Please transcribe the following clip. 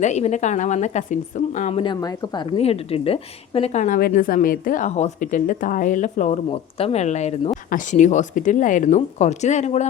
ഇവനെ കാണാൻ വന്ന കസിൻസും മാമനും അമ്മായൊക്കെ പറഞ്ഞു കേട്ടിട്ടുണ്ട്. ഇവനെ കാണാൻ വരുന്ന സമയത്ത് ആ ഹോസ്പിറ്റലിന്റെ താഴെയുള്ള ഫ്ലോർ മൊത്തം വെള്ളമായിരുന്നു. അശ്വിനി ഹോസ്പിറ്റലിലായിരുന്നു. കുറച്ച് നേരം കൂടെ.